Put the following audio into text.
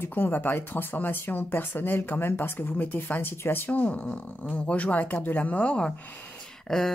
Du coup, on va parler de transformation personnelle quand même parce que vous mettez fin à une situation. On rejoint la carte de la mort.